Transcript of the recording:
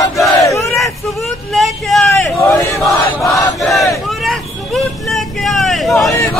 पूरे सबूत लेके आए, पूरे सबूत लेके आए।